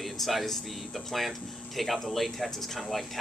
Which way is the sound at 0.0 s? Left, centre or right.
Centre.